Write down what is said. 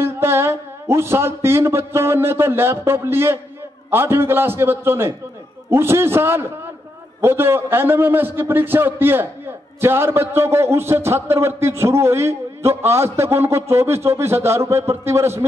मिलता है। उस साल 3 बच्चों ने तो लैपटॉप लिए, 8वीं क्लास के बच्चों ने। उसी साल वो जो NMMS की परीक्षा होती है, 4 बच्चों को उससे छात्रवृत्ति शुरू हुई, जो आज तक उनको 24-24 हजार रुपए प्रति वर्ष।